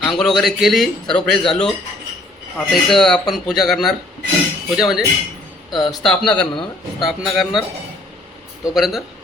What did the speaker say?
आंघोळ वगैरे केली, सर्व फ्रेश झालो. आता इथं आपण पूजा करणार. पूजा म्हणजे स्थापना करणार ना? स्थापना करणार तोपर्यंत.